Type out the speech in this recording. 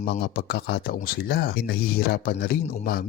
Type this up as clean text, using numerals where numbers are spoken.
Mga pagkakataong sila ay nahihirapan na rin umamin.